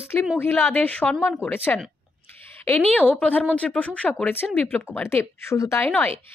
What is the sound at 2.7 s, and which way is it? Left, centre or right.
A woman's voice, left.